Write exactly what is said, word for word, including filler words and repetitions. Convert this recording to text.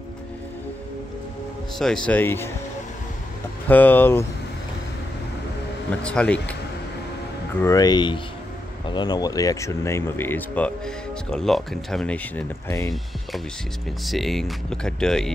So it's a, a pearl metallic grey. I don't know what the actual name of it is, but it's got a lot of contamination in the paint. Obviously it's been sitting. Look how dirty.